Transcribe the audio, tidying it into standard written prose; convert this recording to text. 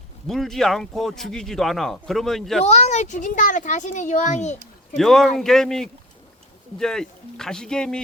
물지 않고 죽이지도 않아. 그러면 이제 여왕을 죽인 다음에 자신의 여왕이 여왕개미 이제 가시개미.